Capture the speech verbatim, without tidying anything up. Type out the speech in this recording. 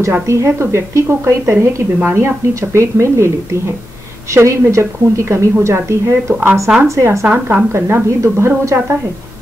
जाती है तो व्यक्ति को कई तरह की बीमारियां अपनी चपेट में ले लेती हैं। शरीर में जब खून की कमी हो जाती है तो आसान से आसान काम करना भी दूभर हो जाता है।